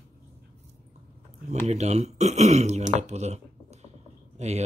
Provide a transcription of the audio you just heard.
And when you're done, you end up with a